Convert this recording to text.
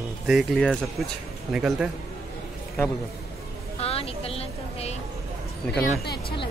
देख लिया है सब कुछ, निकलते हैं। क्या बोल रहे हो? हाँ, निकलना तो है ही। निकलना है। अच्छा।